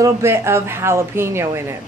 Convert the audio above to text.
Little bit of jalapeno in it.